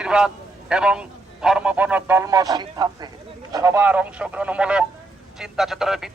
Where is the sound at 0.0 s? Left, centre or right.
Centre.